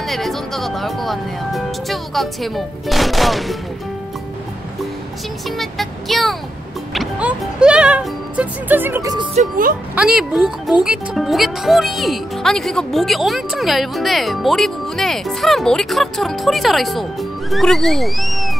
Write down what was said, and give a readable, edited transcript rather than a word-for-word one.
레전드가 나올 것 같네요. 추추부각 제목 인과 의복. 심심하다 뀨. 어? 으아! 저 진짜 징그럽게 생겼어. 쟤 뭐야? 아니 목에 털이, 아니 그러니까 목이 엄청 얇은데 머리 부분에 사람 머리카락처럼 털이 자라있어. 그리고.